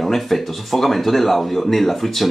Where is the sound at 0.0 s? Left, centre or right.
Centre.